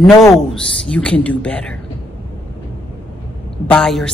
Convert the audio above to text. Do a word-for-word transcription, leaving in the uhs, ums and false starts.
Knows you can do better by yourself.